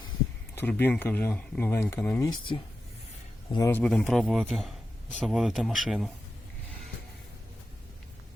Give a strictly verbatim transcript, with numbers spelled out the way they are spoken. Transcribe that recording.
Турбінка вже новенька на місці. Зараз будемо пробувати заводити машину.